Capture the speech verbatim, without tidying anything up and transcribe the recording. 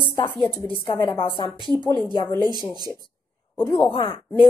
Stuff yet to be discovered about some people in their relationships. Obi wɔ hɔ a ne.